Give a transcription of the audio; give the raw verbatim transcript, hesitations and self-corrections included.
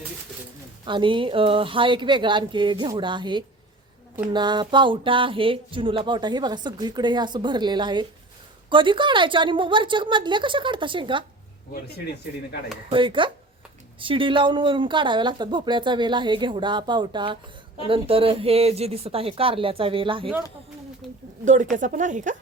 आणि अं, हा एक वेगळा आणखी घेवडा आहे. पुन्हा पावटा आहे, चिनूला पावटा. हे बघा, सगळीकडे हे असं भरलेलं आहे. कधी काढायचे आणि मग वरच्या मधल्या कशा काढता शेंगा? वर शिडी शिडीने काढायचे. होय का? शिडी लावून वरून काढाव्या लागतात. भोपळ्याचा वेल आहे, घेवडा, पावटा, नंतर हे जे दिसत आहे कारल्याचा वेल आहे, दोडक्याचा पण आहे का?